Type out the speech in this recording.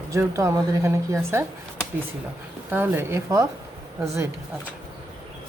যেহেতু আমাদের এখানে কি আছে? টি ছিল। তাহলে F of Z, আচ্ছা।